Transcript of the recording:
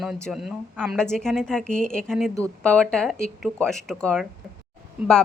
জন্য। আমরা যেখানে থাকি এখানে দুধ পাওয়াটা একটু কষ্টকর।